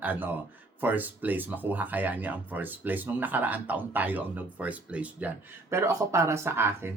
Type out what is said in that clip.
First place, makuha kaya niya ang first place. Nung nakaraan taon tayo ang nag first place dyan. Pero ako para sa akin,